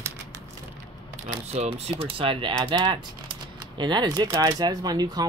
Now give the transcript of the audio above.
So I'm super excited to add that. And that is it, guys. That is my new comic.